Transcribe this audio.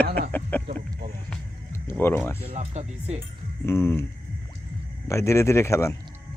না, এটা বড় মাছ। বড় মাছ। যে লাভটা দিছে। ভাই ধীরে ধীরে খেলান।